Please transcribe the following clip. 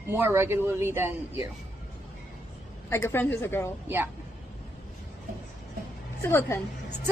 More regularly than you. Like a friend who's a girl. Yeah. Still a 10.